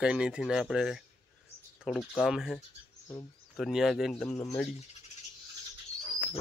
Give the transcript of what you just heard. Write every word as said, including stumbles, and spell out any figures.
કંઈ નહીં ને આપણે થોડુંક કામ છે, તો ત્યાં જઈને તમને મળી.